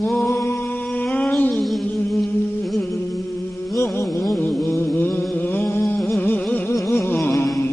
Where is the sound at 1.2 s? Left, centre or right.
Centre.